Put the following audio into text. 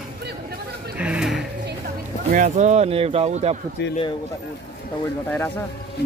यहाँ छ। अनि एउटा ऊ त्यहाँ फुच्चीले उता उता वेट घटाइरहेछ।